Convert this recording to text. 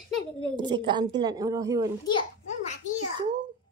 ସେ କାନ୍ଦିଲାନି, ଆଉ ରହିବନି।